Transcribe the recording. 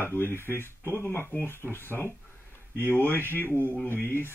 Ele fez toda uma construção e hoje o Luiz